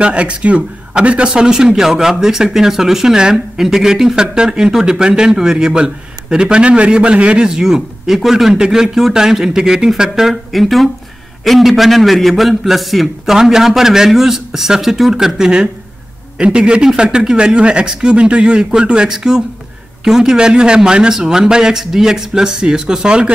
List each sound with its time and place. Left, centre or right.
0.0 s a man's voice: right